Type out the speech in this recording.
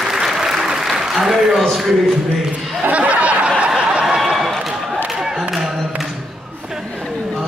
I know you're all screaming for me. I know, I love you too.